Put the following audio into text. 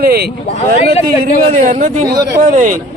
220, 230.